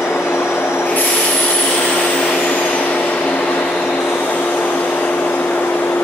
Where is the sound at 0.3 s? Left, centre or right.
Left.